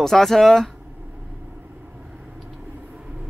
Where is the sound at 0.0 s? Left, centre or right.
Centre.